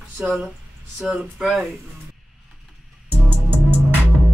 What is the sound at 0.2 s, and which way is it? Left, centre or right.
Speech, right.